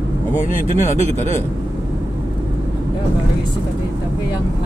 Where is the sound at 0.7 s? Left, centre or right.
Left.